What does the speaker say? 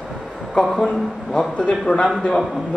কখন ভক্তদের প্রণাম দেওয়া বন্ধ।